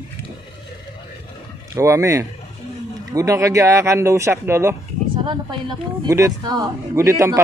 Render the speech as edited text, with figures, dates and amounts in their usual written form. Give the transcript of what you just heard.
Gawa mi. Guna kagi akan do usak dolo. Gudit, gudit tempat.